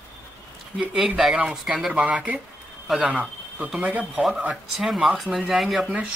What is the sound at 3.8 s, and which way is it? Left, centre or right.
Speech, centre.